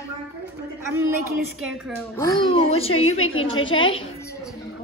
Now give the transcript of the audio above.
I'm making a scarecrow. Ooh, which are you making, Che Che?